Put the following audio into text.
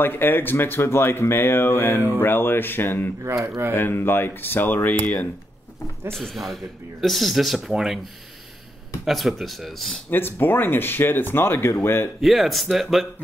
Like eggs mixed with like mayo and relish and and like celery and. This is not a good beer. This is disappointing. That's what this is. It's boring as shit. It's not a good wit. Yeah, it's that. But